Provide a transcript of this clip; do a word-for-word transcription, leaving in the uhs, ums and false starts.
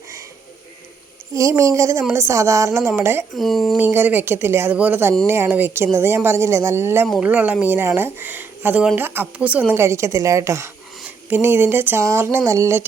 ഈ മീൻകറി നമ്മൾ സാധാരണ നമ്മുടെ മീൻകറി വെക്കത്തില്ലേ, അതുപോലെ തന്നെയാണ് വെക്കുന്നത്. ഞാൻ പറഞ്ഞില്ലേ, നല്ല മുള്ളുള്ള മീനാണ്. അതുകൊണ്ട് അപ്പൂസൊന്നും കഴിക്കത്തില്ല കേട്ടോ. പിന്നെ ഇതിന്റെ ചാറിന് നല്ല.